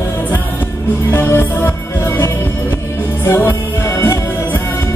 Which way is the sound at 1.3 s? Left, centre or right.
Left.